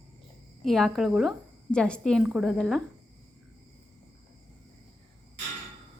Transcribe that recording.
ಈ ಆಕಳುಗಳು ಜಾಸ್ತಿ ಏನು ಕೊಡೋದಲ್ಲ.